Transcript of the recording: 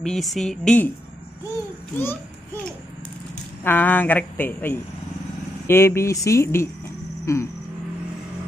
B C D. Ah, correct. By. A B C D. ம்.